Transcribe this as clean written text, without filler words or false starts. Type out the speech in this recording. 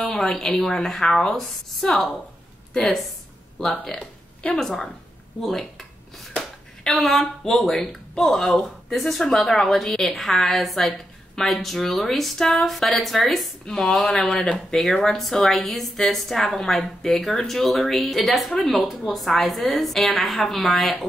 Or like anywhere in the house. So this, loved it. Amazon will link. Amazon will link below. This is from Leatherology. It has like my jewelry stuff, but it's very small and I wanted a bigger one, so I used this to have all my bigger jewelry. It does come in multiple sizes, and I have my